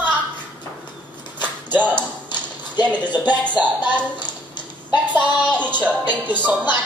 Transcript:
Done. Damn it, there's a backside. Done. Backside. Teacher, thank you so much.